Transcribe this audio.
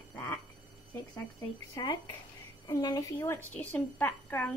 Like that, zigzag, zigzag. And then if you want to do some background